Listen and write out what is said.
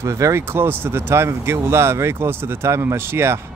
We're very close to the time of Geulah, very close to the time of Mashiach.